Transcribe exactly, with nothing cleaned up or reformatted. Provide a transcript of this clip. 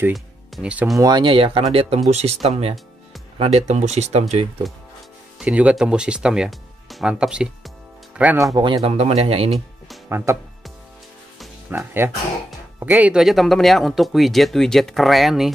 Cuy. Ini semuanya ya, karena dia tembus sistem ya. Karena dia tembus sistem cuy tuh. Sini juga tembus sistem ya. Mantap sih. Keren lah pokoknya teman-teman ya yang ini. Mantap. Nah ya. Oke, itu aja teman-teman ya untuk widget-widget keren nih.